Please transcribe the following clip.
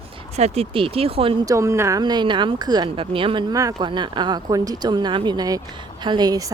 สถิติที่คนจมน้ำในน้ำเขื่อนแบบนี้มันมากกว่านะคนที่จมน้ำอยู่ในทะเลส